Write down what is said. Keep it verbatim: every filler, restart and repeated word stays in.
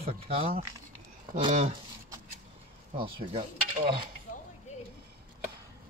For car. Uh, what else we got? Oh.